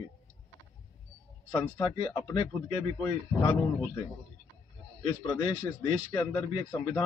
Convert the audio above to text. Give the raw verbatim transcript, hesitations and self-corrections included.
संस्था के अपने खुद के भी कोई कानून होते हैं। इस प्रदेश, इस देश के अंदर भी एक संविधान।